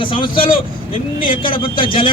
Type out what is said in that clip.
సంస్థలు ఎన్ని ఎక్కడ మొత్తం జల.